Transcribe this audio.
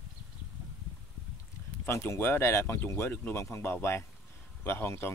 Phân trùng quế ở đây là phân trùng quế được nuôi bằng phân bò vàng và hoàn toàn.